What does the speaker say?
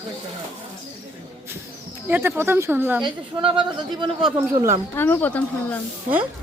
এটা প্রথম শুনলাম। এই যে সোনা পাতা তো জীবনে প্রথম শুনলাম। আমিও প্রথম শুনলাম। হ্যাঁ।